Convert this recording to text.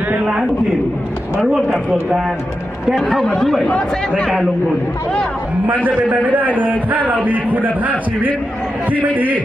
เป็นล้านถิ่นมาร่วมกับส่วนกลางแก้เข้ามาช่วยในการลงทุน มันจะเป็นไปไม่ได้เลย ถ้าเรามีคุณภาพชีวิตที่ไม่ดี